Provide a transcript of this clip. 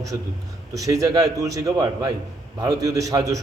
বংশোদ্ভূত। তো সেই জায়গায় তুলসী গ্যাবার্ড ভাই ভারতীয়দের সাহায্য।